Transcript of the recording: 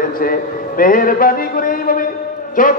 মেহেরবানি করে এইভাবে যত।